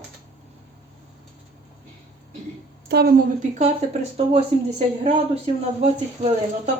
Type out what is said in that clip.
Ставимо випікати при 180 градусів на 20 хвилин. Отак.